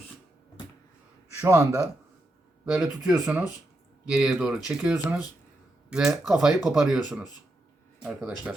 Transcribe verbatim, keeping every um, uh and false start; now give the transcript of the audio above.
Şu anda böyle tutuyorsunuz. Geriye doğru çekiyorsunuz ve kafayı koparıyorsunuz arkadaşlar.